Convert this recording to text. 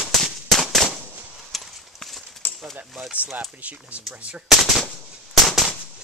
Love that mud slap when you're shooting a suppressor.